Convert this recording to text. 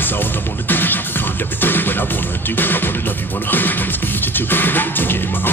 All I wanna do, Chaka Khan, let me tell you what I wanna do. I wanna love you, wanna hug you, wanna squeeze you too. Let me take it in my arms.